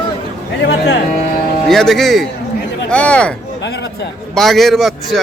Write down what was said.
ইয়া দেখি, হ্যাঁ, বাঘের বাচ্চা।